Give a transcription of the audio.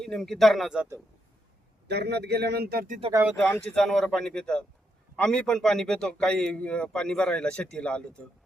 नेमकी धरणात जातं. धरणात गेल्यानंतर तिथं काय होतं, आमची जनावरं पाणी पितात, आम्ही पण पाणी पितो. काही पाणी भरायला शेतीला आलो तर.